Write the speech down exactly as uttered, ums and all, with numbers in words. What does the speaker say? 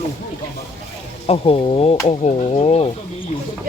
โอ้โห โอ้โห